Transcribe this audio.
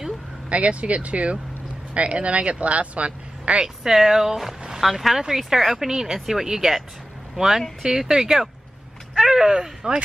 I guess you get two. All right, and then I get the last one. All right, so on the count of three, start opening and see what you get. 1, 2, 3, go. Oh, I